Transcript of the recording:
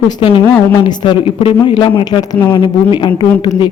వస్తేనేమో అవమానిస్తారు, ఇప్పుడేమో ఇలా మాట్లాడుతున్నావు అని భూమి అంటూ ఉంటుంది.